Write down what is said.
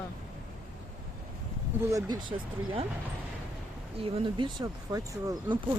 Була більша струя, і воно більше обхвачувало, ну,